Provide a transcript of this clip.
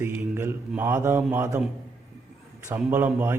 செய்யுங்கள். மாதா மாதம் சம்பளம் வாங்கி.